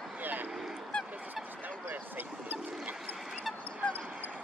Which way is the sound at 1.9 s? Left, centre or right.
Right.